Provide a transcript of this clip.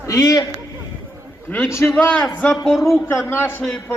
І ключова запорука нашої